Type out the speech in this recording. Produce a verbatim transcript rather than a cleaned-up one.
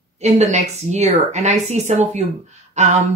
in the next year. And I see some of you um,